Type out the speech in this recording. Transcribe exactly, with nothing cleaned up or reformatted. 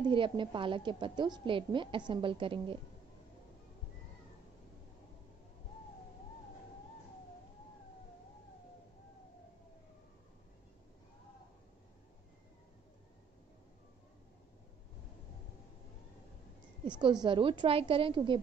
धीरे अपने पालक के पत्ते उस प्लेट में असेंबल करेंगे। इसको ज़रूर ट्राई करें क्योंकि।